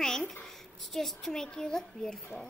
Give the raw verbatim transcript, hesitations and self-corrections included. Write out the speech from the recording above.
Prank. It's just to make you look beautiful.